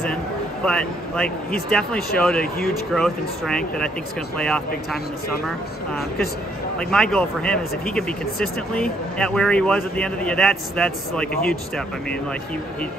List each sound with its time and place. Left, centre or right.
0.7 s speech: centre
6.8 s speech: centre